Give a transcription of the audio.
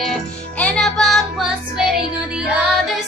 And about what's waiting on the other.